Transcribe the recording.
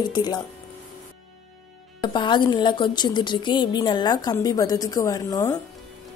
எடுத்துக்கலாம். பாகு நல்லா கொதிச்சு வந்துட்டுருக்கு. இப்படி நல்லா கம்பி பதத்துக்கு வரணும்.